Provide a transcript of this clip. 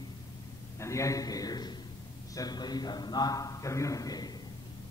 And the educators simply have not communicated.